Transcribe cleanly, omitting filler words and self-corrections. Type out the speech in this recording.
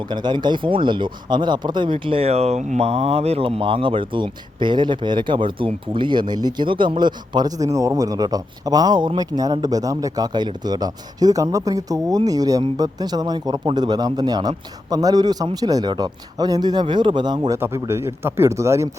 നോക്കുകയാണ്. കാര്യം കൈ ഫോണിലല്ലോ. അന്നേരം അപ്പുറത്തെ വീട്ടിലെ മാവേലുള്ള മാങ്ങ പഴുത്തതും പേരയിലെ പേരക്ക പഴുത്തതും പുളിയ നെല്ലിക്ക ഇതൊക്കെ നമ്മൾ പറിച്ച് തിന്നുന്ന ഓർമ്മ വരുന്നുണ്ട് കേട്ടോ. അപ്പോൾ ആ ഓർമ്മയ്ക്ക് ഞാൻ രണ്ട് ബദാമിന്റെ കയ്യിലെടുത്തു കേട്ടോ. ഇത് കണ്ടപ്പോൾ എനിക്ക് തോന്നി ഒരു 85% ഉറപ്പുണ്ട് ഇത് ബദാം തന്നെയാണ്. അപ്പം എന്നാലും ഒരു സംശയമില്ല അതിൽ കേട്ടോ. അപ്പോൾ ഞാൻ എന്ത് ചെയ്തു, ഞാൻ വേറൊരു ബദാം കൂടെ തപ്പിയെടുത്തു. കാര്യം.